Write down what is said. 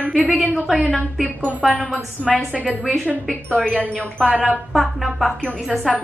Bibigyan ko kayo ng tip kung paano mag-smile sa graduation pictorial nyo para pak na pak yung isasabi.